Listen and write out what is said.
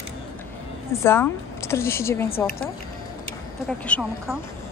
Za 49 zł. Taka kieszonka.